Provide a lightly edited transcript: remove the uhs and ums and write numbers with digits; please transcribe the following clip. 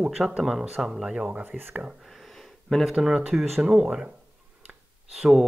Fortsatte man att samla, jaga, fiska. Men efter några tusen år så